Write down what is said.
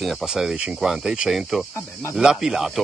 Bisogna passare dai 50 ai 100, Vabbè, la Pilato.